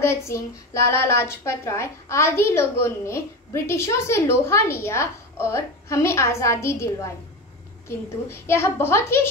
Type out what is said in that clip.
भगत सिंह, लाला लाजपत राय आदि लोगों ने ब्रिटिशों से लोहा लिया और हमें आज़ादी दिलवाई। किंतु यह बहुत ही।